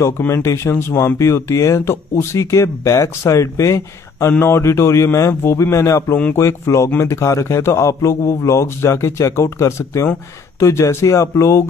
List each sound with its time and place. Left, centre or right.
0.3 s a man's voice: left